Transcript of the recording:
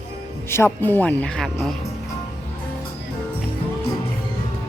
ชอบม่วนนะครับเนาะ